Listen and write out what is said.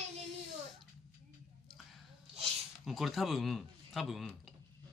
もうこれ多分。